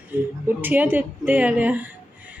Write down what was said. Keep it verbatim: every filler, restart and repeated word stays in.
Cú thia tê tê liền.